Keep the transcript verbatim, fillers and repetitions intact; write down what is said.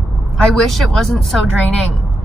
I wish it wasn't so draining.